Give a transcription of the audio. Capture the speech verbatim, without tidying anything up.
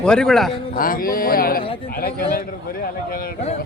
ವರಿಗಳ.